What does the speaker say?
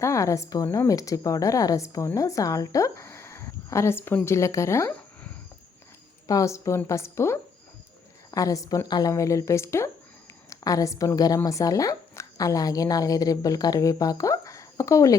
అర స్పూను మిర్చి పౌడర్, అర స్పూను సాల్ట్, అర స్పూన్ జీలకర్ర, పావు స్పూన్ పసుపు, అర స్పూన్ అల్లం వెల్లుల్లి పేస్ట్, అర స్పూన్ గరం మసాలా, అలాగే 4-5 రెబ్బలు కరివేపాకు, ఒక ఉల్లి.